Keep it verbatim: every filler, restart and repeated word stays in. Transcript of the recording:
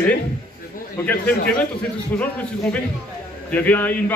Au quatrième kilomètre, on s'est tous rejoints, je me suis trompé. Il y avait un- une